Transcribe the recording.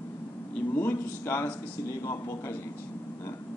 E muitos caras que se ligam a pouca gente, né?